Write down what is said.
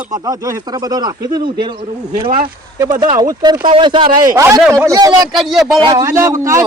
બધા જો હેતરા બધો રાખી દે ને ઉઘેરવા, એ બધા આવું જ કરતા હોય સારા એ. અરે કરીએ લે કરીએ ભલા. કાંઈ.